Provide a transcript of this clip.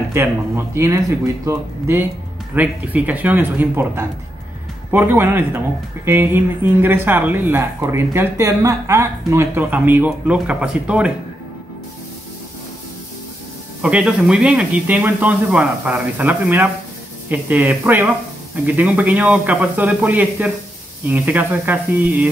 Alterno, no tiene el circuito de rectificación, eso es importante, porque bueno, necesitamos ingresarle la corriente alterna a nuestro amigo los capacitores. Ok, entonces muy bien, aquí tengo entonces para realizar la primera prueba, aquí tengo un pequeño capacitor de poliéster, en este caso es casi